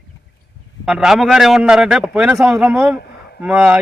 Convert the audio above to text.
మన రాము గారు ఏమంటున్నారంటే పోయిన సంవత్సరము మా